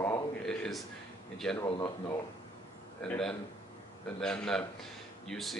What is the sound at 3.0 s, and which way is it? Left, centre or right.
Speech, centre.